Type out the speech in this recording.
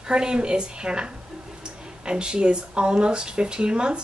Her name is Hannah, and she is almost 15 months.